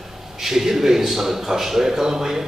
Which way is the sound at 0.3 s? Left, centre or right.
Centre.